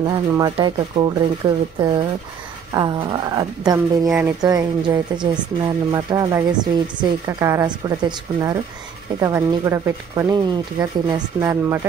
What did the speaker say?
అనమాట. ఇక cool drink with dum బిర్యానీతో ఎంజాయ్ అయితే చేస్తున్నారు అనమాట. అలాగే స్వీట్స్ ఇక కారాస్ కూడా తెచ్చుకున్నారు. ఇక అవన్నీ కూడా పెట్టుకొని నీట్గా తినేస్తున్నారు అనమాట.